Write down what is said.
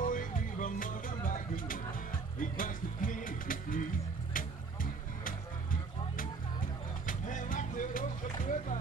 Ik wie vanmorgen wakker, ik was de knik. En wat er ook gebeurt.